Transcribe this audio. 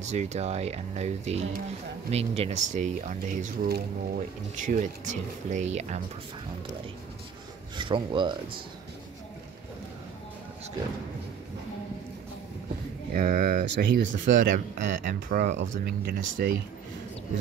Zhu Di and know the Ming Dynasty under his rule more intuitively and profoundly. Strong words. That's good. So he was the third emperor of the Ming Dynasty. He was